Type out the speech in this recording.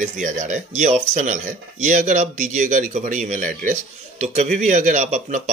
दिया जा रहा है, ये ऑप्शनल है। ये अगर आप दीजिएगा recovery email address तो कभी भी अगर आप अपना